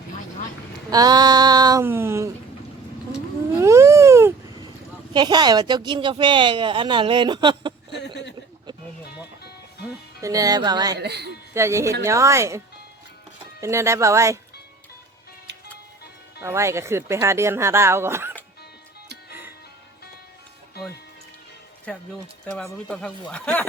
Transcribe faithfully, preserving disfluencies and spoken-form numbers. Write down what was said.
อ้า คล้ายๆว่าเจ้ากินกาแฟอันนั้นเลยเนาะ เป็นอะไรบ่าวไว้เจ้าจะเห็ดย้อย เป็นอะไรบ่าวไว้ บ่าวไว้ก็ขึ้นไปหาเดือนหาดาวก่อน โอ้ย แซ่บอยู่แต่ว่ามันมีต้นผักบัว